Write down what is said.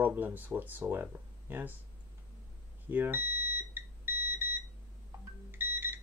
Problems whatsoever. Yes, here.